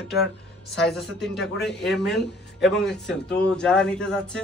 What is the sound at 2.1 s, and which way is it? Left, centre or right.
Speech, centre.